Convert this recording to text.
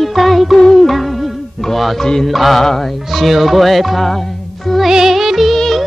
在园内，我真爱想袂开，做你。